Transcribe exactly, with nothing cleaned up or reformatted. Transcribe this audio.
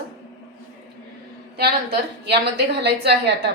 त्यानंतर यामध्ये घालायचं आहे आता.